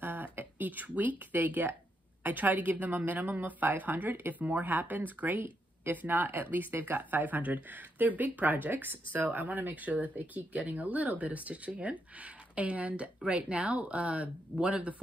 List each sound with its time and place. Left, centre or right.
0.0 s speech: right
6.7 s speech: right
7.0 s speech: right